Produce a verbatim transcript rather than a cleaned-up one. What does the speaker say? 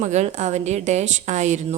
മകൾ അവന്റെ ഡാഷ് ആയിരുന്നു.